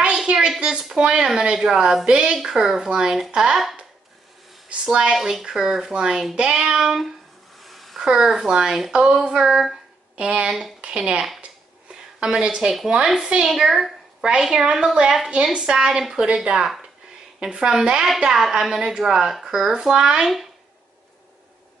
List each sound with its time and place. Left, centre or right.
0.0 s a sound: centre
0.6 s a woman's voice: centre
4.8 s a woman's voice: centre
7.6 s a sound: centre
8.0 s a woman's voice: centre
10.1 s speech: right
11.9 s a sound: centre
12.9 s a woman's voice: centre
16.5 s a woman's voice: centre